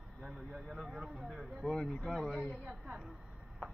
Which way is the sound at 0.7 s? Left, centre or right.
Centre.